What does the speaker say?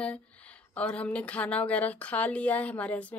और हमने खाना वगैरह खा लिया है। हमारे हस्बैंड।